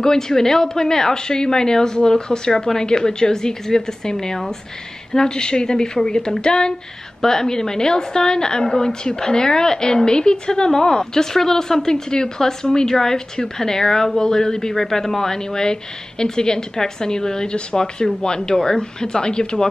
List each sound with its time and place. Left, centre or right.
0.0 s speech: centre
8.6 s a woman's voice: centre